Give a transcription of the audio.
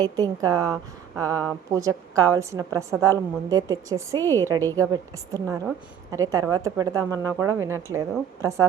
అయితే ఇంకా పూజకు కావాల్సిన ప్రసాదాలు ముందే తెచ్చేసి రెడీగా పెట్టేస్తున్నారు. అరే తర్వాత పెడదామన్నా కూడా వినట్లేదు. ప్రసాదం.